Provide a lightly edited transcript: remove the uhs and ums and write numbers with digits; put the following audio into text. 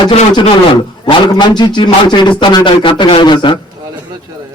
మధ్యలో వచ్చిన వాళ్ళు వాళ్ళకి మంచి ఇచ్చి మాకు చేయిస్తానంటే అది కరెక్ట్ కాదు కదా సార్.